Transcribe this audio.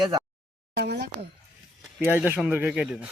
পেঁয়াজটা সুন্দর করে কেটে।